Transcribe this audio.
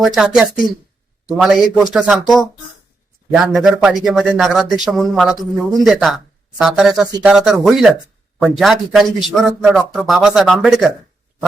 चाहते असतील, तुम्हाला एक गोष्ट सांगतो, या नगरपालिकेमध्ये नगराध्यक्ष म्हणून मला तुम्ही निवडून देता, साताऱ्याचा सितारा तर होईलच, पण ज्या ठिकाणी विश्वरत्न डॉक्टर बाबासाहेब आंबेडकर.